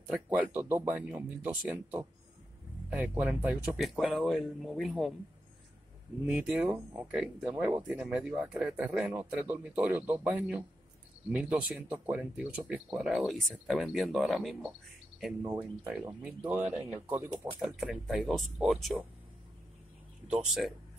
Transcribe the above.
Tres cuartos, dos baños, 1248 pies cuadrados el mobile home. Nítido, ok. De nuevo, tiene medio acre de terreno, tres dormitorios, dos baños, 1248 pies cuadrados y se está vendiendo ahora mismo en 92 mil dólares en el código postal 32820.